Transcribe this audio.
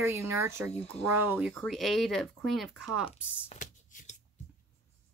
You nurture, you grow, you're creative. Queen of Cups.